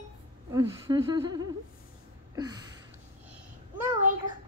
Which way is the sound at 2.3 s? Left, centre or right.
Centre.